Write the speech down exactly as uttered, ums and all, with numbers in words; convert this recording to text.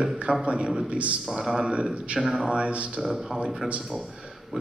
Coupling, it would be spot on. The generalized uh, Pauli principle.